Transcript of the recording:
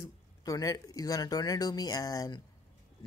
He's gonna tornado me and.